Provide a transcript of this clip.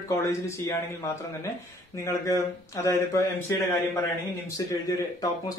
കോളേജിൽ ചെയ്യുകയാണെങ്കിൽ മാത്രം തന്നെ നിങ്ങൾക്ക്, അതായത് ഇപ്പോൾ MCയുടെ കാര്യം പറയുകയാണെങ്കിൽ നിംസെറ്റ് എഴുതിയ ഒരു ടോപ്പ് മോസ്റ്റ്